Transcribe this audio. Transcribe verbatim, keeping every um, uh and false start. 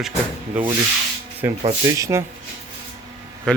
Доволі симпатична.